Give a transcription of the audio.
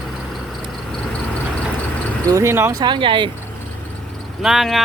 อยู่ที่หนองช้างใหญ่ หน้างาน